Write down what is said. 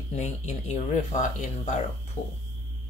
In a river in Barrackpore.